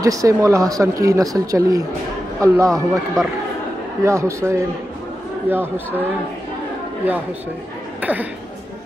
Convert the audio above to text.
जिससे मौला हसन की नस्ल चली। अल्लाह अकबर, या हुसैन, या हुसैन, या हुसैन।